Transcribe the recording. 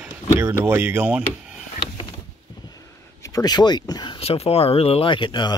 Steering the way you're going. It's pretty sweet. So far, I really like it.